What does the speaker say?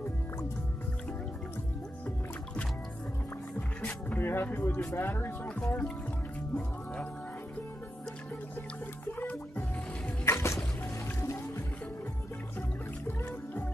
Are you happy with your battery so far? Yeah.